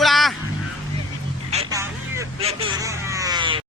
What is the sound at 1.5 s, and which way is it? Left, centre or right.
Vehicle, centre.